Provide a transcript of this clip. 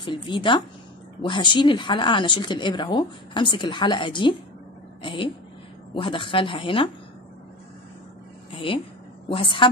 في ال V ده، وهشيل الحلقة. أنا شلت الإبرة اهو، همسك الحلقة دي اهي وهدخلها هنا اهي وهسحبها.